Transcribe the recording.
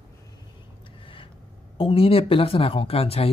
องค์นี้เนี่ยเป็นลักษณะของการใช้